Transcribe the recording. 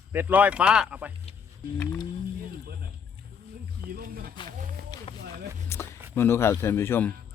เป็ดลอยฟ้าเอาไป มึงดูครับท่านผู้ชม